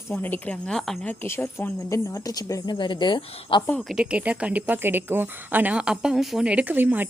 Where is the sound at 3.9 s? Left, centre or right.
Centre.